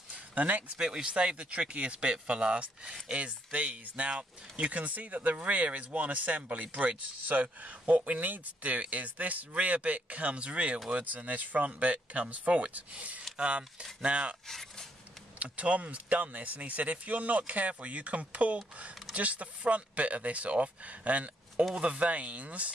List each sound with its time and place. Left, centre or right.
0.1 s a sound: right
0.7 s speech: right
4.6 s speech: right
11.1 s speech: right
14.5 s speech: centre
15.3 s speech: right